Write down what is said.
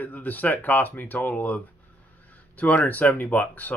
The set cost me a total of 270 bucks. So